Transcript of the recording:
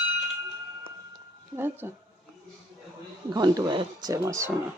বুঝেছো? ঘন্ট বাজাচ্ছে আমার সোনা।